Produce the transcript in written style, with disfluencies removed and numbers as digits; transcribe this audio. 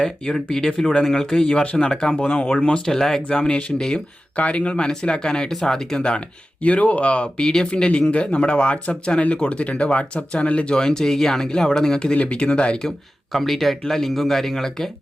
ഈ ഒരു PDFിലൂടെ നിങ്ങൾക്ക് ഈ വർഷം നടക്കാൻ പോകുന്ന ഓൾമോസ്റ്റ് എല്ലാ എക്സാമിനേഷന്റെയും കാര്യങ്ങൾ മനസ്സിലാക്കാനായിട്ട് സാധിക്കുന്നതാണ്. ഈ ഒരു PDFിന്റെ ലിങ്ക് നമ്മുടെ വാട്സപ്പ് ചാനലിൽ കൊടുത്തിട്ടുണ്ട്. വാട്സപ്പ് ചാനലിൽ ജോയിൻ ചെയ്യുകയാണെങ്കിൽ അവിടെ നിങ്ങൾക്കിത് ലഭിക്കുന്നതായിരിക്കും. കംപ്ലീറ്റ് ആയിട്ടുള്ള ലിങ്കും കാര്യങ്ങളൊക്കെ.